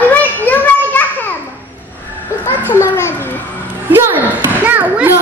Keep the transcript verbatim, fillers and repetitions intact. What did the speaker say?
Wait, you already got him. We got him already. Yun! No, we.